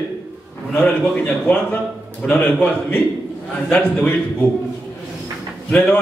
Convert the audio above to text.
Kuna wale walikuwa Kenya Kwanza, kuna wale walikuwa Azimio, and that's the way to go. Tunaelewa?